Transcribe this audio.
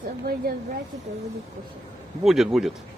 Пойдет братик и будет пусик. Будет, будет.